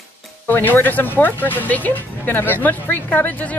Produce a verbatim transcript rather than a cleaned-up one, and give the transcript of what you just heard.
When you order some pork or some bacon, you can have as much free cabbage as you